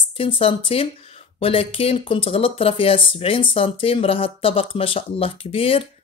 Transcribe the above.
60 سنتيم، ولكن كنت غلطت راه فيها 70 سنتيم. راه الطبق ما شاء الله كبير.